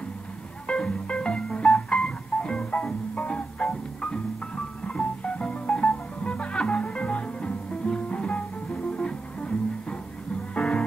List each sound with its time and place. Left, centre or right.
0.7 s music: centre
4.8 s music: left